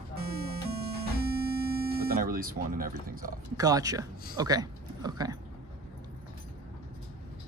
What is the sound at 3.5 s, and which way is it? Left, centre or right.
Speech, centre.